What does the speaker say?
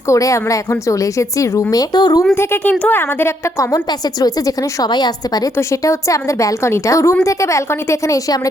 করে আমরা এখন চলে এসেছি রুমে। তো রুম থেকে কিন্তু আমাদের একটা কমন প্যাসেজ রয়েছে যেখানে সবাই আসতে পারে। তো সেটা হচ্ছে আমাদের ব্যালকনিটা। তো রুম থেকে ব্যালকনিতে এখানে এসে আমরা